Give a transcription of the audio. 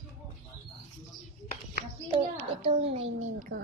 Ito ang 99 ko.